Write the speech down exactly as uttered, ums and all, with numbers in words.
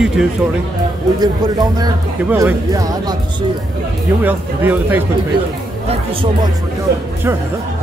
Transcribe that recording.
YouTube shortly. We gonna put it on there? You will. Good. Yeah, I'd like to see it. You will. It'll be on the Facebook page. Thank you so much for coming. Sure. Uh-huh.